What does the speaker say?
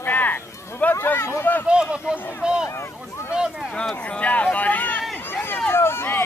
Back. Move up, Josie. Move up. Go towards the goal. Towards the goal now. Good job, buddy.